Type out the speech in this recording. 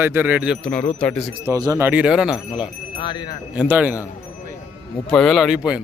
అయితే రేట్ చెప్తున్నారు 36,000. అడిగిరు ఎవరన్నా మళ్ళా? ఎంత అడిగినా? 30,000 అడిగిపోయింది.